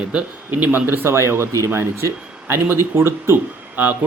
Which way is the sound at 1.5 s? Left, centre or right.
Right.